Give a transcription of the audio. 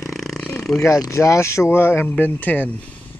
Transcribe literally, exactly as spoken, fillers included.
We got Joshua and Ben ten.